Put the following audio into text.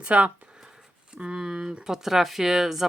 Potrafię.